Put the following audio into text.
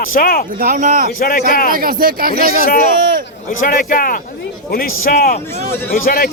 200 টাকা, 1900, 1900 টাকা, 1900, 1900 টাকা।